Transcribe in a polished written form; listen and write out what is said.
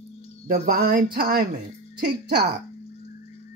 Divine timing. Tick tock.